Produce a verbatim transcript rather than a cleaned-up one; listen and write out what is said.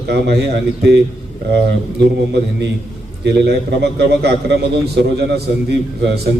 काम आहे आणि ते अ, नूर मोहम्मद यांनी केलेलं आहे. प्रभाग क्रमांक अकरा मधून सरोजना संदीप.